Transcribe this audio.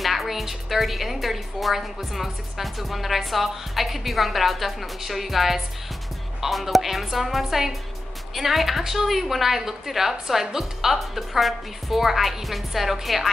That range, 30, I think 34, I think was the most expensive one that I saw. I could be wrong, but I'll definitely show you guys on the Amazon website. And I actually, when I looked it up, so I looked up the product before I even said, okay, I